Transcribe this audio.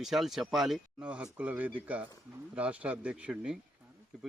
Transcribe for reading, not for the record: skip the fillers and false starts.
విషయాలు చెప్పాలి. మానవ హక్కుల వేదిక రాష్ట్ర అధ్యక్షుడిని. ఇప్పుడు.